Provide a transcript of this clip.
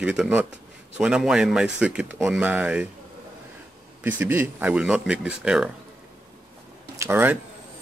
Give it a not. So when I'm wiring my circuit on my PCB, I will not make this error. Alright.